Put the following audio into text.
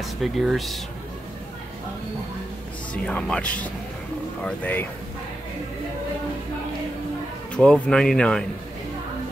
Figures. Let's see how much are they. $12.99.